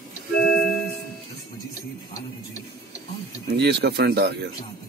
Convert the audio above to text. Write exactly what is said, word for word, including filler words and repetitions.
ये इसका फ्रंट आ गया।